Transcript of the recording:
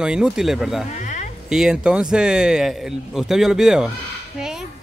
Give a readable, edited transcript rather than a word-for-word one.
Los inútiles, ¿verdad? Y entonces, ¿usted vio los videos? Sí.